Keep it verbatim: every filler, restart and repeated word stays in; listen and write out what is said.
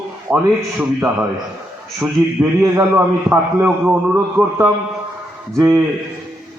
অনেক সুবিধা হয়। সুজিত বেরিয়ে গেল, আমি থাকলে ওকে অনুরোধ করতাম যে।